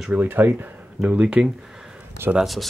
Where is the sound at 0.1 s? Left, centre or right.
Right.